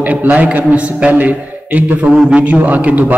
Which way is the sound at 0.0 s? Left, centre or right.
Right.